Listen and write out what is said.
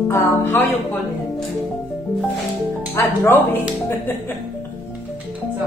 How you call it? A drawing. So.